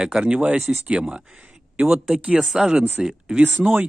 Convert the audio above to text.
Корневая система. И вот такие саженцы весной.